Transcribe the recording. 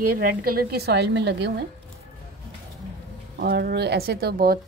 ये red colour की soil में लगे हुए हैं और ऐसे तो बहुत।